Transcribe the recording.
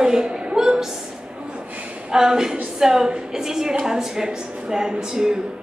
Whoops. So it's easier to have a script than to